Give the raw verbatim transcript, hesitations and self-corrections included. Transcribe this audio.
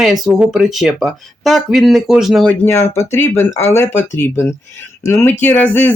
Свого причепа. Так, він не кожного дня потрібен, але потрібен. Ну, ми ті рази.